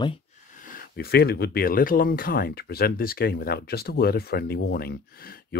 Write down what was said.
We feel it would be a little unkind to present this game without just a word of friendly warning. You